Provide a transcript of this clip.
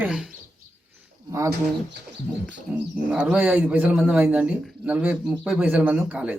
మాకు 65 పైసల మందం అయిందండి, 40-30 పైసల మందం కాలేదు.